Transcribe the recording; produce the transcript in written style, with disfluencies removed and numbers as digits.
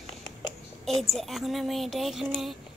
এই যে এখন আমি এটা এখানে।